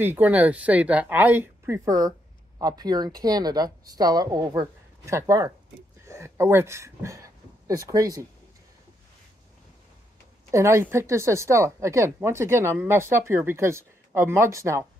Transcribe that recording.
Going to say that I prefer up here in Canada Stella over Czechvar, which is crazy. And I picked this as Stella. Again, once again, I'm messed up here because of mugs now.